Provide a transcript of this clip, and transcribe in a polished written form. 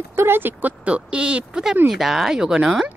도라지 꽃도 이쁘답니다. 요거는.